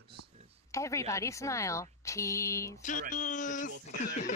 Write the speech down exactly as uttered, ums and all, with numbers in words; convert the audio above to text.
Everybody smile. Cheese. All right, put you all together.